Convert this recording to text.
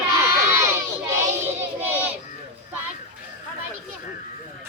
படிக்க.